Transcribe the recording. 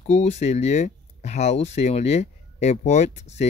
School se lye, house se yon lye, airport se.